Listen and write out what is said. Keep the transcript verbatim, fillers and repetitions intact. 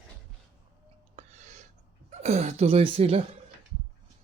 Dolayısıyla.